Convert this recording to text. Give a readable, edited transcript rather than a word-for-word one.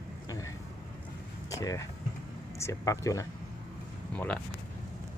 โอเค เสียบปลั๊กอยู่นะ หมดละ